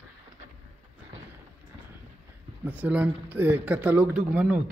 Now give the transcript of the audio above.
נעשה להם קטלוג דוגמנות.